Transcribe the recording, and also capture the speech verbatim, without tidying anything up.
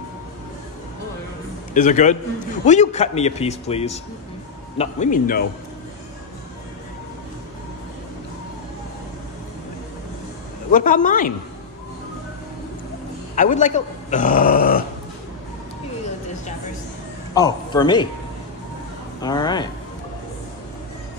Is it good? Mm-hmm. Will you cut me a piece, please? Mm-hmm. No, what do you mean no? What about mine? I would like a... Uh. Here you go, this Jappers. Oh, for me. All right.